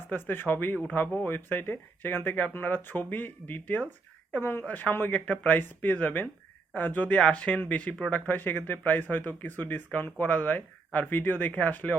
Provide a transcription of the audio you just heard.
আস্তে আস্তে সবই উঠাবো ওয়েবসাইটে, সেখান থেকে আপনারা ছবি, ডিটেলস এবং সাময়িক একটা প্রাইস পেয়ে যাবেন। যদি আসেন বেশি প্রোডাক্ট হয় সেক্ষেত্রে প্রাইস হয়তো কিছু ডিসকাউন্ট করা যায়। আর ভিডিও দেখে আসলে।